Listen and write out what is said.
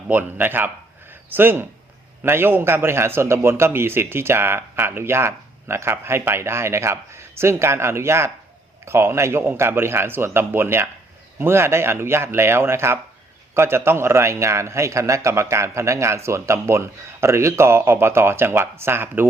บลนะครับ ซึ่ง นายกองค์การบริหารส่วนตำบลก็มีสิทธิ์ที่จะอนุญาตนะครับให้ไปได้นะครับ ซึ่งการอนุญาตของนายกองค์การบริหารส่วนตำบลเนี่ย เมื่อได้อนุญาตแล้วนะครับ ก็จะต้องรายงานให้คณะกรรมการพนักงานส่วนตำบล หรือกอบตจังหวัดทราบด้ว